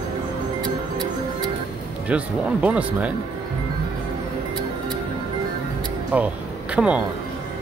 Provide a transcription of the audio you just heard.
Just one bonus, man. Oh, come on.